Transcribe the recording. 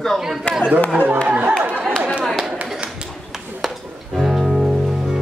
Да, ну ладно.